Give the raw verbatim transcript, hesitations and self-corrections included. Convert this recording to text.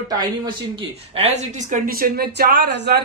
Tiny machine की as it is condition में चार हजार।